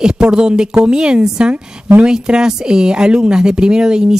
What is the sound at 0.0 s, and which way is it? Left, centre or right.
Speech, centre.